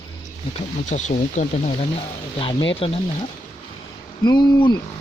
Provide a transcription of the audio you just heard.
นะครับมันจะสูงเกินไปหน่อยแล้วเนี่ยหลายเมตรแล้วนั้นนะฮะ นู่น